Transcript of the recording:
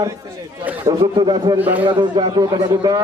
উপস্থিত আছেন বাংলাদেশ জাতীয়তাবাদী দল।